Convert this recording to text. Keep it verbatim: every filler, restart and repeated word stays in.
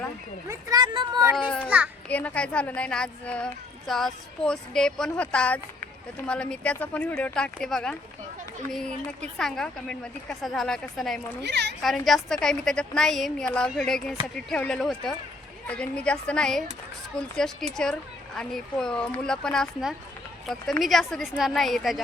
मित्रांनो, मोर दिसला. येणं काय झालं नाही ना. आज अ, चा स्पोर्ट्स डे पण होता आज, तर तुम्हाला मी त्याचा पण व्हिडिओ टाकते बघा. तुम्ही नक्कीच सांगा कमेंटमध्ये कसा झाला, कसा नाही म्हणून, कारण जास्त काही मी त्याच्यात नाही आहे. मी याला व्हिडिओ घ्यायसाठी ठेवलेलं होतं, त्याच्यात मी जास्त नाही. स्कूलच्याच टीचर आणि पो मुलं पण असणार, फक्त मी जास्त दिसणार नाही आहे त्याच्या.